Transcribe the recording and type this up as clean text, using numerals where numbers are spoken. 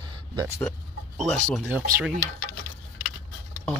That's the last one, the upstream.